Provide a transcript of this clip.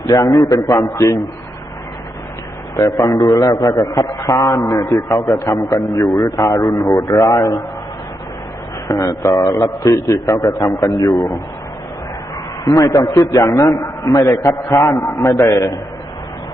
อย่างนี้เป็นความจริง แต่ฟังดูแล้วก็คัดค้านเนี่ยที่เขากระทำกันอยู่หรือทารุณโหดร้าย ต่อลัทธิที่เขากระทำกันอยู่ ไม่ต้องคิดอย่างนั้น ไม่ได้คัดค้าน ไม่ได้